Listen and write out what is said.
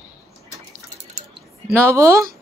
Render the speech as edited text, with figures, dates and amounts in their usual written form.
ନବୁ।